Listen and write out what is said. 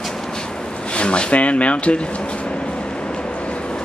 And my fan mounted.